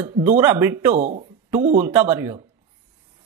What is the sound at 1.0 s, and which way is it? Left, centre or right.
Speech, right.